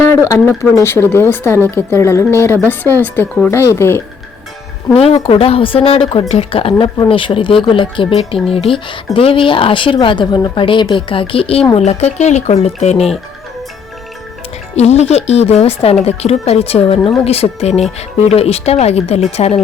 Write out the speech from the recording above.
ಹೊಸನಾಡು ಅನ್ನಪೂರ್ಣೇಶ್ವರಿ ದೇವಸ್ಥಾನಕ್ಕೆ ತೆರಳಲು ನೇರ ಬಸ್ ವ್ಯವಸ್ಥೆ ಕೂಡ ಇದೆ. ನೀವು ಕೂಡ ಹೊಸನಾಡು ಕೊಡ್ಯಡ್ಕ ಅನ್ನಪೂರ್ಣೇಶ್ವರಿ ದೇಗುಲಕ್ಕೆ ಭೇಟಿ ನೀಡಿ ದೇವಿಯ ಆಶೀರ್ವಾದವನ್ನು ಪಡೆಯಬೇಕಾಗಿ ಈ ಮೂಲಕ ಕೇಳಿಕೊಳ್ಳುತ್ತೇನೆ. ಇಲ್ಲಿಗೆ ಈ ದೇವಸ್ಥಾನದ ಕಿರುಪರಿಚಯವನ್ನು ಮುಗಿಸುತ್ತೇನೆ. Video ಇಷ್ಟವಾಗಿದ್ದಲ್ಲಿ channel.